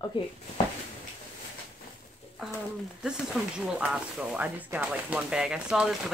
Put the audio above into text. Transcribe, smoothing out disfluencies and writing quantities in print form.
Okay. This is from Jewel Osco. I just got like one bag. I saw this for